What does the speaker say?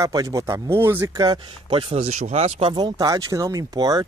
Pode botar música, pode fazer churrasco à vontade, que não me importa.